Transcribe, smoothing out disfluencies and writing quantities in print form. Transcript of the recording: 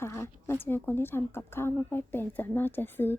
แม่จะเป็นคนที่ทำกับข้าวไม่ค่อยเป็นส่วนมากจะซื้อ